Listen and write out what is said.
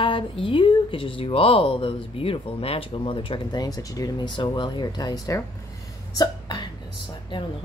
You could just do all those beautiful, magical mother trucking things that you do to me so well here at Talia's Tarot. So I'm going to slap down the